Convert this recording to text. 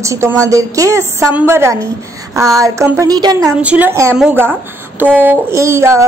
তোমাদেরকে সাম্বারানি, আর কোম্পানিটার নাম ছিল অ্যামোগা। তো এই